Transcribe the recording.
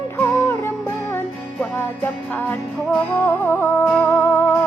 ทรมานกว่าจะผ่านพ้